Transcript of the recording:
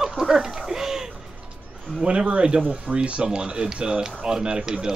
Work? Whenever I double freeze someone, it automatically does.